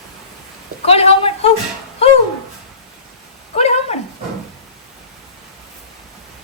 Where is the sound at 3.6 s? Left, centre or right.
Left.